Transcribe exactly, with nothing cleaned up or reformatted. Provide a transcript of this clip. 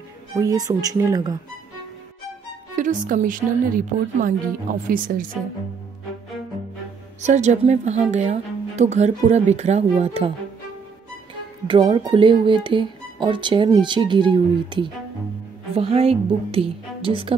वो ये सोचने लगा। फिर उस कमिश्नर ने रिपोर्ट मांगी ऑफिसर से। सर, जब मैं वहाँ गया तो घर पूरा बिखरा हुआ था, ड्रॉर खुले हुए थे और चेयर नीचे गिरी हुई थी। वहाँ एक बुक थी जिसका।